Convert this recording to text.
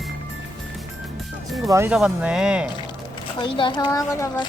친구 많이 잡았네. 거의 다 형아가 잡았어.